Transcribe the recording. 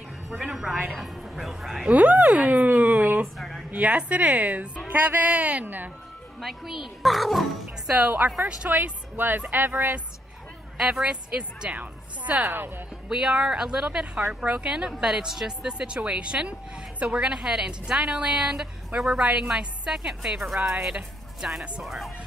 We're gonna ride a thrill ride. Ooh. Yes, it is. Kevin. My queen. So our first choice was Everest. Everest is down. So we are a little bit heartbroken, but it's just the situation. So we're gonna head into Dinoland, where we're riding my second favorite ride, Dinosaur.